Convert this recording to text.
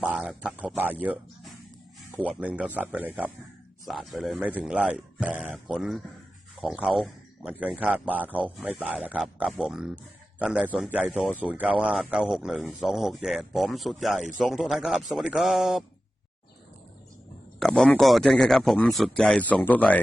ปลาเขาตายเยอะ ขวดหนึ่งก็ซัดไปเลยครับ สาดไปเลยไม่ถึงไร่ แต่ผล ของเขามันเกินคาดปลาเขาไม่ตายแล้วครับครับผมท่านใดสนใจโทร 095961 267 ผมสุดใจส่งทั่วไทยครับ สวัสดีครับ กับผมก็เช่นเคยครับผมสุดใจส่งทั่วไทย